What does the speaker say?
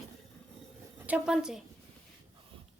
첫 번째.